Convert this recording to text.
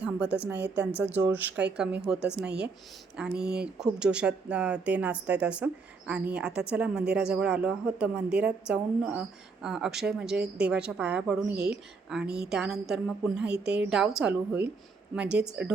थांबतच नाही आहेत, त्यांचा जोश काही कमी होतच नाही आहे आणि खूप जोशात ते नाचत आहेत असं. आणि आता चला मंदिराजवळ आलो आहोत, तर मंदिरात जाऊन अक्षय म्हणजे देवाच्या पाया पडून येईल आणि त्यानंतर मग पुन्हा इथे डाव चालू होईल, म्हणजेच.